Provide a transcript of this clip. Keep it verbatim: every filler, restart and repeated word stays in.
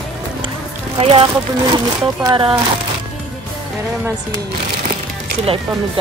Kaya ako bumili nito para meron naman si sila ipamigay.